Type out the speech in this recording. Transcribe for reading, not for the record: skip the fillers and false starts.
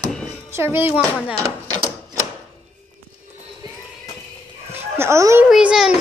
So I really want one though. The only reason